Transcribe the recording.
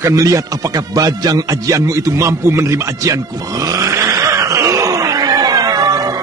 Akan melihat apakah bajang ajianmu itu mampu menerima ajianku.